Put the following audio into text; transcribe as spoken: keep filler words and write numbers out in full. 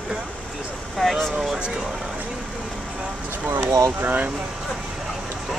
I don't know what's going on. There's more wall grime.